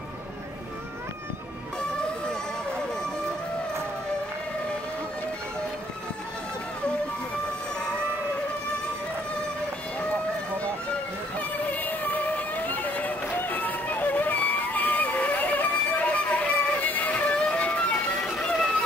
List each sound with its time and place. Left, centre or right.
11.7 s music: left
18.2 s run: centre